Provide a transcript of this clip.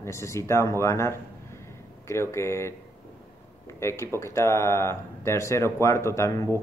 Necesitábamos ganar. Creo que el equipo que está tercero o cuarto también busca.